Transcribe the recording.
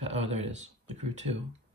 Oh, there it is, the Crew 2.